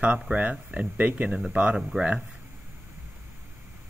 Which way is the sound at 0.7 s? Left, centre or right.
Right.